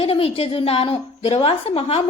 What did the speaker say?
ఇచ్చుచున్నాను. Durvasa.